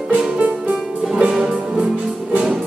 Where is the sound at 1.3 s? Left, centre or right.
Centre.